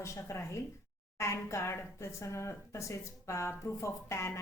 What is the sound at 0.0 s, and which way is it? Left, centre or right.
A woman's voice, left.